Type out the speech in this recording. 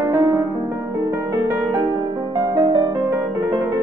(no speech)